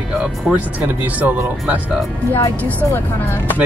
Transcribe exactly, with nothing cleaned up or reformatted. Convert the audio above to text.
Of course it's gonna be still a little messed up. Yeah, I do still look kind of.